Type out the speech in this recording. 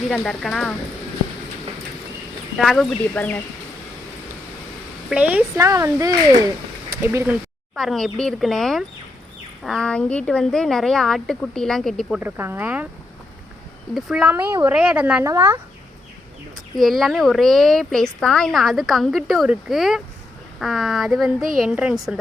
அந்த இருக்கானா ராகவ் குட்டியை பாருங்கள். பிளேஸ்லாம் வந்து எப்படி இருக்குன்னு பாருங்கள், எப்படி இருக்குன்னு. இங்கிட்டு வந்து நிறைய ஆட்டுக்குட்டிலாம் கட்டி போட்டிருக்காங்க. இது ஃபுல்லாமே ஒரே இடம் தானவா? இது எல்லாமே ஒரே பிளேஸ் தான். இன்னும் அதுக்கு அங்கிட்டும் இருக்குது. அது வந்து என்ட்ரன்ஸ் அந்த.